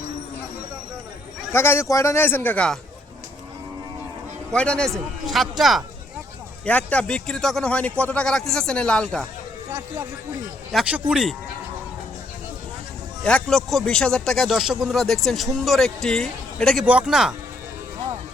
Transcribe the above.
কাকা, এই যে কয়টা নিয়েছেন কাকা? কয়টা নিয়েছেন? সাতটা। একটা বিক্রি তো এখনো হয়নি। কত টাকা রাখতে চাচ্ছেন এই লালটা? 120। 1,20,000 টাকায়। দর্শক বন্ধুরা দেখছেন সুন্দর একটি, এটা কি বকনা?